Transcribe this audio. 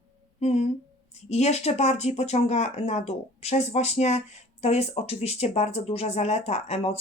I jeszcze bardziej pociąga na dół. Przez właśnie, to jest oczywiście bardzo duża zaleta.